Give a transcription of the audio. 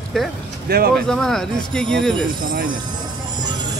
De o Devam et. zaman riske girilir. Aynen.